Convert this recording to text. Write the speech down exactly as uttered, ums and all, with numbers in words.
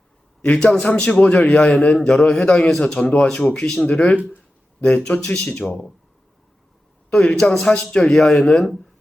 일 장 삼십오 절 이하에는 여러 회당에서 전도하시고 귀신들을 내쫓으시죠. 또 일 장 사십 절 이하에는